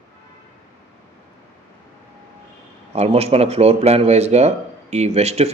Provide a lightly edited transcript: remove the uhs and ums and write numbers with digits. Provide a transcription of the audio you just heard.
Almost మనకు floor plan వైజ్గా ఈ వెస్ట్.